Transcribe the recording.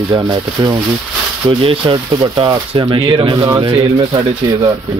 Net पे होंगी। तो ये शर्ट दुपट्टा आपसे हमें ये रमजान सेल में 6,500 रुपये।